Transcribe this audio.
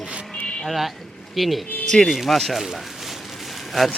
আর চিনি। চিনি, মাশাআল্লাহ। আচ্ছা।